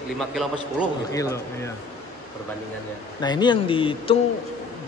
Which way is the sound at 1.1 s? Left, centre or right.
Centre.